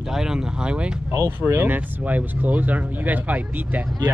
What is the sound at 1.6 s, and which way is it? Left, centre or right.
Speech, right.